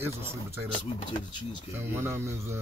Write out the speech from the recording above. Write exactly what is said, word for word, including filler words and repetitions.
Is a sweet potato. Sweet potato cheesecake. And one of them is a.